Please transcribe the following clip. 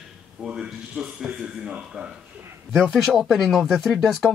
For the digital spaces in our country. The official opening of the 3 days